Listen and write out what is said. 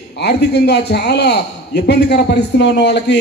ఆర్థికంగా చాలా ఇబ్బందికర పరిస్థితిలో ఉన్న వాళ్ళకి.